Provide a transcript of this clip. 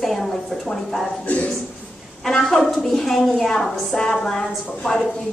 Family for 25 years. And I hope to be hanging out on the sidelines for quite a few